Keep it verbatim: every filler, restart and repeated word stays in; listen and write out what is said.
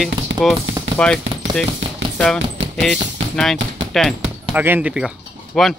Four, five, six, seven, eight, nine, ten. Again Deepika. One.